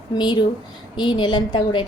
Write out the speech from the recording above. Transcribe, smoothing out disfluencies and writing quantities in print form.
మీరు ఈ నెలంతా కూడా.